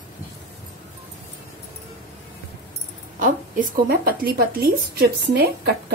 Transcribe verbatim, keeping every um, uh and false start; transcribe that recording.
अब इसको मैं पतली पतली स्ट्रिप्स में कट कर।